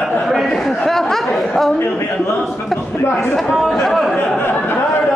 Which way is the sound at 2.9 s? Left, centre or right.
Left.